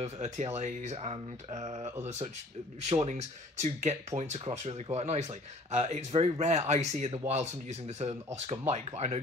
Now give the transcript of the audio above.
TLAs and other such shortenings to get points across really quite nicely. It's very rare I see in the wild somebody using the term Oscar Mike, but I know